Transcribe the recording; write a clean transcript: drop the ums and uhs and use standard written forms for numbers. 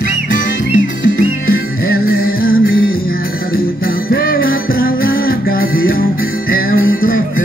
Ela é a minha garota, voa pra lá, gavião, é um troféu.